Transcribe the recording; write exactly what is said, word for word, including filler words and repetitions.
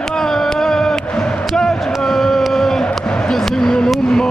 Wir singen um.